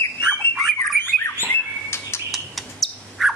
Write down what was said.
(no speech)